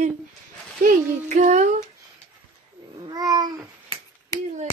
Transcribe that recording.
There you go. You look.